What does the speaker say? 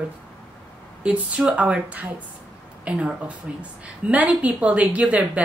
It's through our tithes and our offerings. Many people, they give their best.